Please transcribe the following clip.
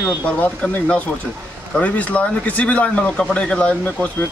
बर्बाद करने की ना सोचे कभी भी। इस लाइन में, किसी भी लाइन में, कपड़े के लाइन में, कॉस्मेटिक।